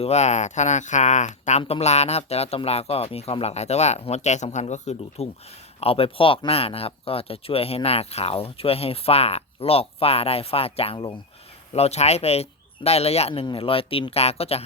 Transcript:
รือว่าธนาคาตามตำรานะครับ แต่ละตำราก็มีความหลากหลาย แต่ว่าหัวใจสำคัญก็คือดูทุ่ง เอาไปพอกหน้านะครับ ก็จะช่วยให้หน้าขาว ช่วยให้ฝ้าลอกฝ้าได้ฝ้าจางลง เราใช้ไปได้ระยะหนึ่งเนี่ยรอยตีนกาก็จะ